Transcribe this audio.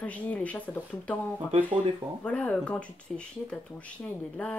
Les chats, ça dort tout le temps. Un peu trop des fois, hein. Voilà, quand tu te fais chier, t'as ton chien, il est là.